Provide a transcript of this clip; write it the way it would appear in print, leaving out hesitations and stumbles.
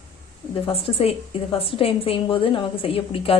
இது first time செய்யும்போது நமக்கு செய்ய பிடிக்காது.